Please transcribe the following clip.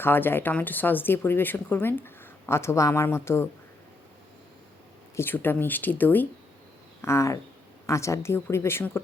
খাওয়া যায়। Tomato sauce দিয়ে পরিবেশন করবেন, অথবা আমার মতো কিছুটা মিষ্টি দই আর আচার দিয়েও পরিবেশন করতে।